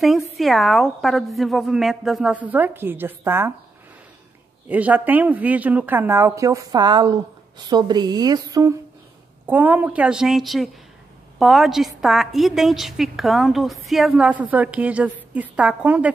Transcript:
Essencial para o desenvolvimento das nossas orquídeas, tá? Eu já tenho um vídeo no canal que eu falo sobre isso, como que a gente pode estar identificando se as nossas orquídeas estão com